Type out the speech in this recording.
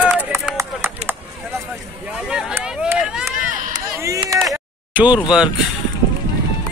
Sure work.